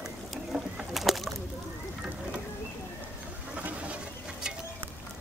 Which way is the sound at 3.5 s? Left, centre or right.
Centre.